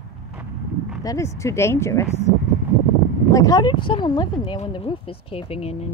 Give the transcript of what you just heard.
That is too dangerous. Like, how did someone live in there when the roof is caving in?